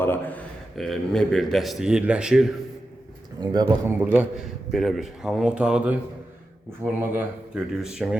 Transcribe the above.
Mebel dəsti yerləşir. Və baxın, burada belə bir hamam otağıdır. Bu formada gördüyünüz kimi.